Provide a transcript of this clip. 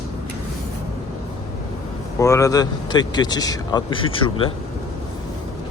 Bu arada tek geçiş 63 ruble.